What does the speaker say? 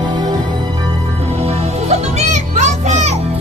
조선독립 만세!